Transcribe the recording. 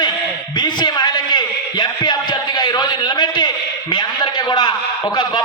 BC మహిళకి MP అభ్యర్థిగా ఈ రోజు నిలబెట్టి మీ అందరికీ కూడా ఒక గొప్ప.